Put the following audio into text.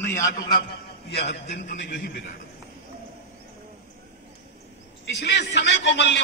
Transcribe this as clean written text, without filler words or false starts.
नहीं ऑटोग्राफ, यह दिन तूने यूं ही बिगाड़ दिया। इसलिए समय को मूल्य।